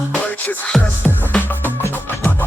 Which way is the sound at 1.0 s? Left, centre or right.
Left.